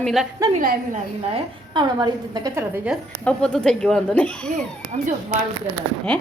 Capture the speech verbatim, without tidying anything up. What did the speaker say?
મિલાય ના મિલાય મિલાય મિલાય. હમણાં મારી ઇજ્જતના કચરા થઈ જશે. હવે પોતું થઈ ગયું, વાંધો નહીં. આમ જો વાળ ઉતરેલા. હે.